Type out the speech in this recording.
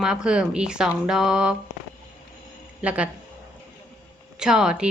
มาเพิ่มอีกสองดอก แล้วก็ช่อตี้